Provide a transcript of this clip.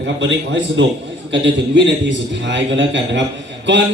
ครับวันนี้ขอให้สนุกกันจนถึงวินาทีสุดท้ายก็แล้วกันนะครับก่อน